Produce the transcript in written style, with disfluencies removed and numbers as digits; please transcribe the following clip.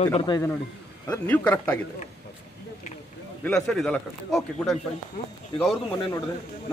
ಬರ್ತಾ ಇದೆ ನೋಡಿ. ಅಂದರೆ ನೀವು ಕರೆಕ್ಟ್ ಆಗಿದೆ. ಇಲ್ಲ ಸರ್, ಇದೆಲ್ಲ correct, okay, good and fine. ಈಗ ಅವ್ರದ್ದು ಮೊನ್ನೆ ನೋಡಿದೆ.